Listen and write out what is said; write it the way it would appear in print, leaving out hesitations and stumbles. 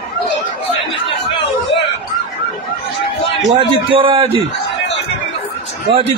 وهذه الكرة هذه، وهذه.